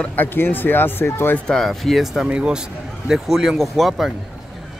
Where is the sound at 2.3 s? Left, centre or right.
Centre.